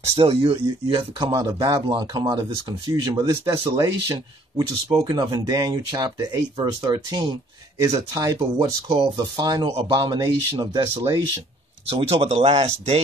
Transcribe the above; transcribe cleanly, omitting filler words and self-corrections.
Still, you have to come out of Babylon, come out of this confusion. But this desolation, which is spoken of in Daniel chapter 8, verse 13, is a type of what's called the final abomination of desolation. So when we talk about the last